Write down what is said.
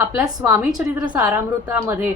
आपल्या स्वामी चरित्र सारामृतामध्ये.